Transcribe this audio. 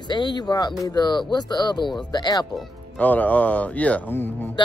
And you brought me the, what's the other ones? The apple. Oh, the yeah. Mm-hmm.